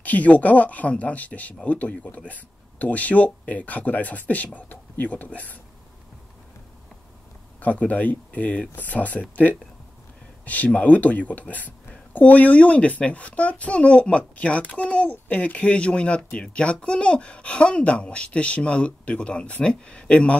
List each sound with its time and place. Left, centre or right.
0.0 s speech: left
7.6 s speech: left